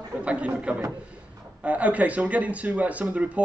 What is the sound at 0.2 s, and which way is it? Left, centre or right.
Speech, centre.